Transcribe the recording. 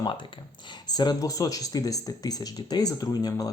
Серед 260 тисяч дітей з отруєнням.